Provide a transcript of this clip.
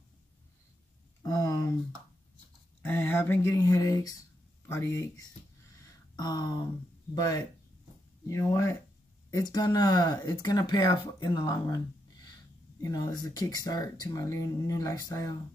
I have been getting headaches, body aches. But you know what? It's gonna pay off in the long run. You know, it's a kickstart to my new lifestyle.